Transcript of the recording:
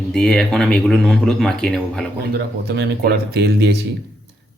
দিয়ে এখন আমি এগুলো নুন হলুদ মাখিয়ে নেবো ভালো করে। বন্ধুরা, প্রথমে আমি কড়াতে তেল দিয়েছি।